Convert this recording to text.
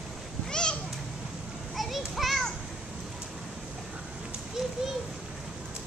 I need help.